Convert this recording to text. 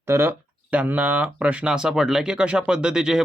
तर त्यांना प्रश्न असा पडला की कशा पद्धतीचे हे.